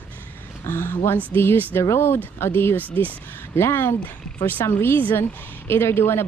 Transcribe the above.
Once they use the road or they use this land for some reason, either they want to